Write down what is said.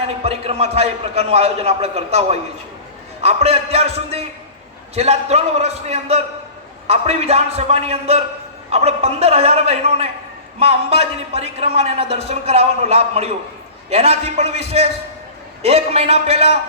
એની પરિક્રમા થાય એ પ્રકારનું આયોજન આપણે કરતા હોઈએ છીએ. આપણે અત્યાર સુધી છેલ્લા 3 વર્ષની અંદર આપણી વિધાનસભાની અંદર આપણે 15,000 બહેનોને માં અંબાજીની પરિક્રમાને એના દર્શન કરાવવાનો લાભ મળ્યો. એનાથી પણ વિશેષ એક મહિના પહેલા.